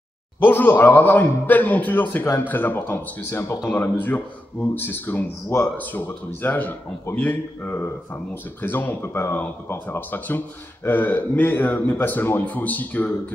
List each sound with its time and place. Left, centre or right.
0.4 s speech: left
4.0 s speech: left